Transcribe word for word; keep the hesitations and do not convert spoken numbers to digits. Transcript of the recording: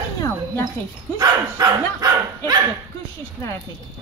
Jou. Jij geeft kusjes. Ja, echte kusjes krijg ik.